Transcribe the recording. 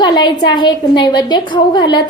घालायचा आहे. नैवेद्य खाऊ घालत.